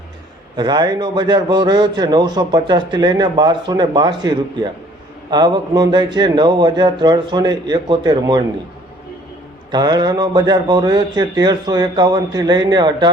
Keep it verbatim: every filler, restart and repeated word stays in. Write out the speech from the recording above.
રાઈનો બજાર ભાવ રહ્યો છે નવસો પચાસથી લઈને બારસો ને બાસી રૂપિયા. આવક નોંધાઈ છે નવ હજાર ત્રણસો ને એકોતેર મણની. ધાણાનો બજાર ભાવ રહ્યો છે તેરસો એકાવનથી લઈને અઢાર.